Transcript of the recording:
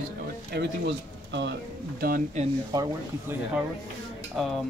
Everything was done in hardware, complete hardware.